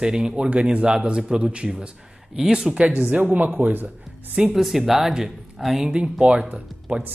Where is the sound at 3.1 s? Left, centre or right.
Right.